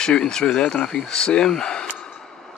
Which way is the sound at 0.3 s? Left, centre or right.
Centre.